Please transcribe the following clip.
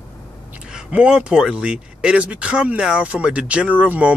More importantly, it has become now from a degenerative moment.